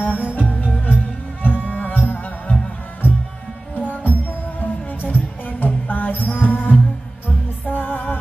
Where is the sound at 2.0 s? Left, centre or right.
Left.